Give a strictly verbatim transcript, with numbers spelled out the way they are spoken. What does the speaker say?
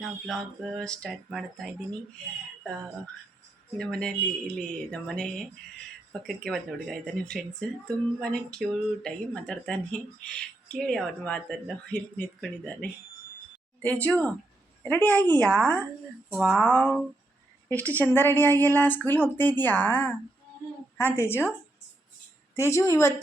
ನಾವು vlog start ಮಾಡ್ತಾ ಇದ್ದೀನಿ. ನಮ್ಮ ಮನೆಯಲ್ಲಿ, ಇಲ್ಲಿ ನಮ್ಮ ಮನೆ ಪಕ್ಕಕ್ಕೆ ಒಂದು ಹುಡುಗ ಇದ್ದಾನೆ ಫ್ರೆಂಡ್ಸ್, ತುಂಬಾ ಕ್ಯೂಟಾಗಿ ಮಾತಾಡ್ತಾನೆ. ಕೇಳಿ ಅವನ ಮಾತನ್ನು. ಇಲ್ಲಿ ನಿಂತ್ಕೊಂಡಿದ್ದಾನೆ. ತೇಜು, ರೆಡಿ ಆಗಿಯಾ? ವಾವ್, ಎಷ್ಟು ಚಂದ ರೆಡಿ ಆಗಿಯಲ್ಲ. ಸ್ಕೂಲ್ ಹೋಗ್ತಾ ಇದೀಯಾ? ಹಾಂ ತೇಜು, ತೇಜು ಇವತ್ತು.